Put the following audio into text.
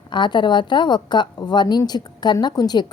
ఆ తర్వాత ఒక 1 ఇంచ్ కన్నా కొంచెం ఎక్కువ.